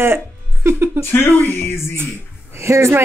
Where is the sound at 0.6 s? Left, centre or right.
Right.